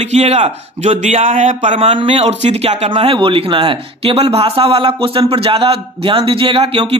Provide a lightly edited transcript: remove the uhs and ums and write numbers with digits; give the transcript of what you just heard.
लिखिएगा जो दिया है प्रमाण में, और सिद्ध क्या करना है वो लिखना है। केवल भाषा वाला क्वेश्चन पर ज्यादा ध्यान दीजिएगा, क्योंकि।